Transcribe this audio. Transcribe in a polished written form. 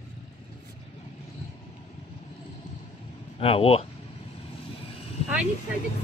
А, во. Они, кстати,